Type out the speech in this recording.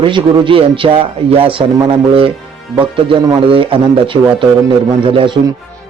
गिरीश गुरुजी यांच्या या सन्मानामुळे भक्तजनमध्ये आनंदाचे वातावरण निर्माण झाले असून.